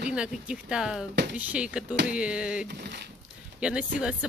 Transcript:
Половина каких-то вещей, которые я носила с собой.